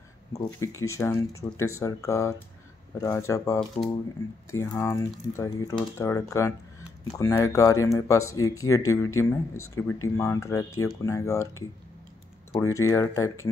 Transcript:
गोपी किशन, छोटे सरकार, राजा बाबू, इम्तिहान, the hero, धड़कन, गुनहगार। ये मेरे पास एक ही है डीवीडी में, इसकी भी डिमांड रहती है गुनहगार की, थोड़ी रेयर टाइप की।